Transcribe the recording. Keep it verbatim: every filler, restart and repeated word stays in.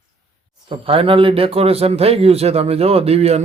તો finally decoration થઈ ગયું છે. તમે જુઓ દિવ્ય.